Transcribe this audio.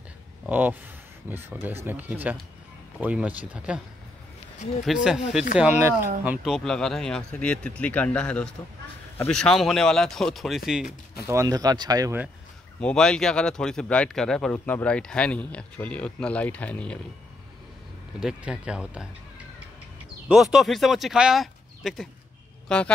Of miss हो गया, इसने खींचा। कोई मच्छी था क्या? फिर से हम टोप लगा रहे हैं यहाँ से। ये तितली का अंडा है दोस्तों। अभी शाम होने वाला है तो थोड़ी सी मतलब अंधकार छाए हुए हैं। मोबाइल क्या कर रहा है, थोड़ी सी ब्राइट कर रहा है, पर उतना ब्राइट है नहीं एक्चुअली, उतना लाइट है नहीं अभी। तो देखते हैं क्या होता है। दोस्तों फिर से मच्छी खाया है, देखते हैं कहाँ।